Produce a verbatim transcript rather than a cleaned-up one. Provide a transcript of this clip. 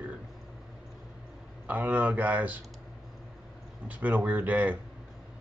Weird. I don't know, guys. It's been a weird day.